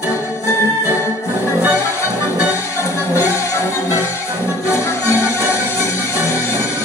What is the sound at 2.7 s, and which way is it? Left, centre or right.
Music, left.